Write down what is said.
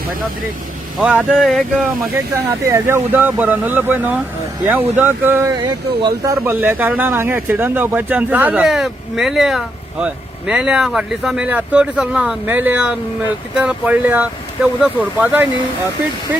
म्हाजें नांव दिलीप. हय, आतां एक म्हाका एक सांग, आतां हेजें उदक भरोन उरलां पळय न्हू, हें उदक एक वलतार भरल्या कारणान हांगा एक्सिडंट जावपाचे चान्सीस आसा. जाले, मेल्या. मेल्या, फाटल्या दिसा मेल्या, चड दिसा ना मेल्या, कितें पडल्या, ते उदक सोडपा जाय न्ही. हय, पीट.